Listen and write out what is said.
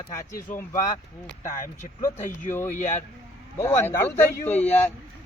સાચી સોમભા, ટાઈમ કેટલો થઈ ગયો યાર, બહુ અંધારું થઈ ગયું. યાર.